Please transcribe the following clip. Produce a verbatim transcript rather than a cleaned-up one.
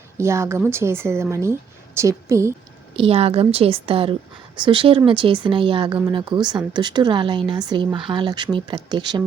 యాగము చేసెదమని చెప్పి యాగం చేస్తారు. సుశర్మ చేసిన యాగమునకు సంతుష్టురాలైన శ్రీ మహాలక్ష్మి ప్రత్యక్షం.